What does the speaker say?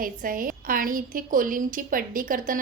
घ्यायचं आहे. आणि इथे कोलिमची पड्डी करताना.